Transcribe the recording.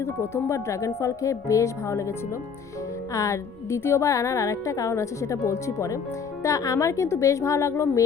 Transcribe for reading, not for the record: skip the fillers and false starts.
প্রথমবার ড্রাগন ফল খেয়ে বেশ ভালো লেগেছিলো। আর দ্বিতীয়বার আনার আরেকটা কারণ আছে, সেটা বলছি পরে। তা আমার কিন্তু বেশ ভালো লাগলো।